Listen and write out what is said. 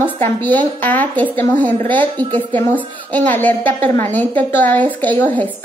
También a que estemos en red y que estemos en alerta permanente toda vez que ellos